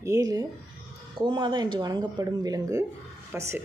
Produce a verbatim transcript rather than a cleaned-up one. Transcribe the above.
ஏழு, கோமாதா என்று வணங்கப்படும் விலங்கு பசு.